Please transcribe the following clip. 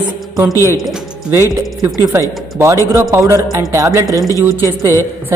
28, weight 55. Body grow powder and tablet రెండు use చేస్తే.